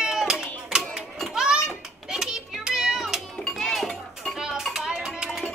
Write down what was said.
Really safe. What? They keep you really safe. A fireman.